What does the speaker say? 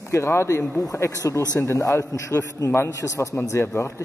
Gerade im Buch Exodus in den alten Schriften manches, was man sehr wörtlich